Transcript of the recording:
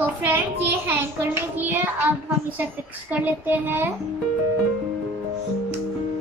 तो फ्रेंड्स, ये हैंग करने के लिए अब हम इसे फिक्स कर लेते हैं।